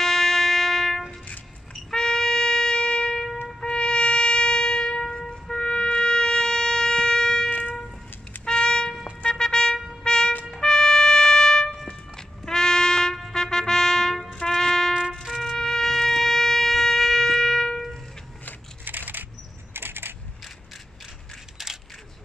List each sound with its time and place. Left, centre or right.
0.0 s music: centre
1.7 s trumpet: centre
3.6 s brass instrument: left
7.4 s a sound: left
8.5 s music: centre
9.2 s a sound: centre
10.0 s trumpet: centre
11.8 s music: centre
13.3 s trumpet: centre
15.4 s shofar: centre
18.9 s a sound: right
19.7 s coin: right
21.6 s coin: centre